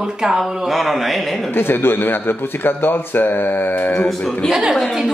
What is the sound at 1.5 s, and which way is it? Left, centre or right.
A man's voice, left.